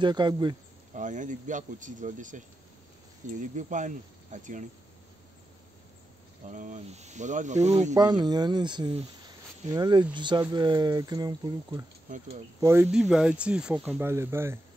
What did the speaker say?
Jẹ́ ká gbé. Àyàn lè gbé àpótí lọ lẹ́sẹ̀, èèyàn lè gbé páànù àti irin. Ọ̀ràn wọn ni. Bọ̀dọ̀ wọ́n ti mọ̀ pé olóyin Irú páànù yẹn nísìnyí, èèyàn lè jù sábẹ́ kí ló ń porúkọ ẹ̀. Mọ́tò. Bọ̀ ibi báyìí tí ìfọkànbalẹ̀ báyìí.